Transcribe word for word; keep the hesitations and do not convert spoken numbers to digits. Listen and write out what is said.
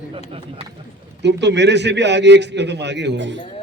तुम तो मेरे से भी आगे, एक कदम आगे हो.